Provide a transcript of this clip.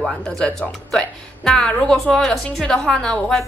湾的这种。对，那如果说有兴趣的话呢，我会。